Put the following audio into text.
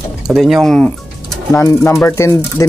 Ito din yung number 10 din.